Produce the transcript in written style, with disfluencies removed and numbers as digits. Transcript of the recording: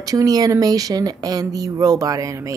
Cartoony animation and the robot animation.